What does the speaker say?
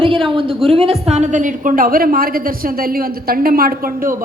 ಅವರಿಗೆ ನಾವು ಒಂದು ಗುರುವಿನ ಸ್ಥಾನದಲ್ಲಿ ಇಟ್ಕೊಂಡು ಅವರ ಮಾರ್ಗದರ್ಶನದಲ್ಲಿ ಒಂದು ತಂಡ ಮಾಡಿಕೊಂಡು.